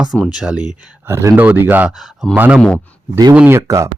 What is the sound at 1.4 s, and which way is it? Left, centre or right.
Speech, right.